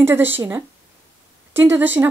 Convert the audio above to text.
Tinta da China. Tinta da China.